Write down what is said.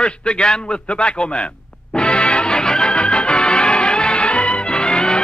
First again with Tobacco Man.